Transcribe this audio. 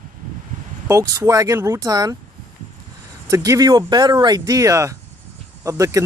Volkswagen Routan to give you a better idea of the